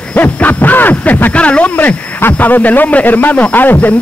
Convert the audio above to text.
Es capaz de sacar al hombre hasta donde el hombre, hermano, ha descendido.